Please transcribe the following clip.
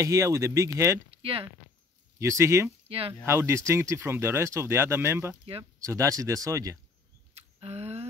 Here with the big head. Yeah. You see him? Yeah. How distinctive from the rest of the other member? Yep. So that is the soldier. Oh.